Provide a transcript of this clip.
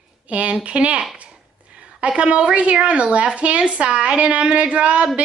And connect. I come over here on the left-hand side and I'm going to draw a